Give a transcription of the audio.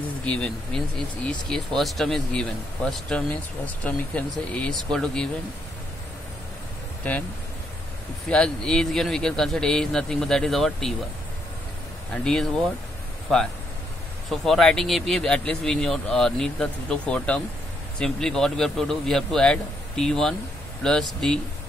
Is given, means in each case first term is given. First term you can say A is equal to given 10. If A is given, we can consider A is nothing but that is our T1 and D is what? 5. So for writing APA, at least we need the 3 to 4 term. Simply what we have to do, we have to add T1 plus D.